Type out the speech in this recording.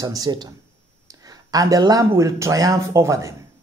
And Satan. And the Lamb will triumph over them.